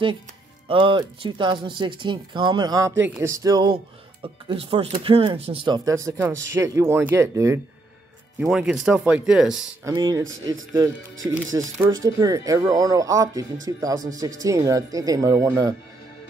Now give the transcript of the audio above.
2016 common optic is still his first appearance and stuff. That's the kind of shit you want to get, dude. You want to get stuff like this. I mean, he's his first appearance ever on an optic in 2016. I think they might have won a.